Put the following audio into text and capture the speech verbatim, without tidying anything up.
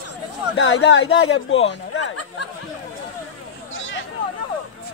Dai, dai, dai che è buona, dai.